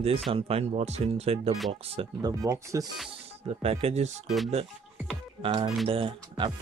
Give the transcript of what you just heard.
This and find what's inside the box. The package is good, and after.